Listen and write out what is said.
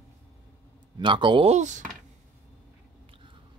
Knuckles.